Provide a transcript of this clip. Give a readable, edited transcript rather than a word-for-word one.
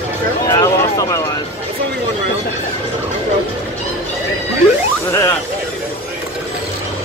Yeah, I lost all my lives. It's only one round. No problem. Yeah.